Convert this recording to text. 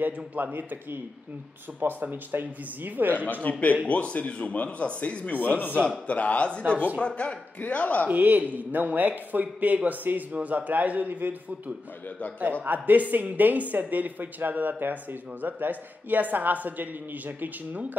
É de um planeta que supostamente está invisível. E a gente mas que pegou seres humanos há 6 mil anos atrás e levou para criar lá. Ele não é que foi pego há 6 mil anos atrás ou ele veio do futuro. Mas ele é daquela... A descendência dele foi tirada da Terra há 6 mil anos atrás, e essa raça de alienígena que a gente nunca